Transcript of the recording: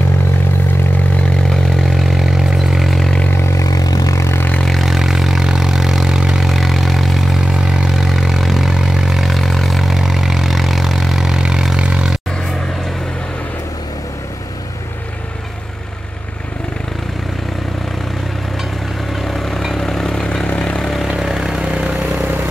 (no speech)